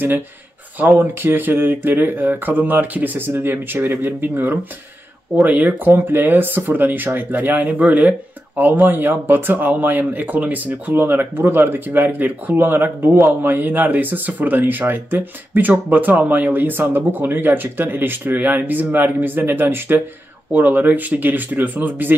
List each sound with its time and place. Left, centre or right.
0.7 s speech: right